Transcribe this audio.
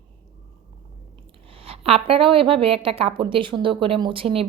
আপনারাও এভাবে একটা কাপড় দিয়ে সুন্দর করে মুছে নেবেন।